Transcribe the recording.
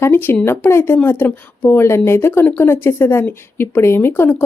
కానీ చిన్నప్పుడైతే మాత్రం బోల్డన్ని అయితే కొనుక్కొని వచ్చేసేదాన్ని. ఇప్పుడు ఏమీ కొనుక్కో.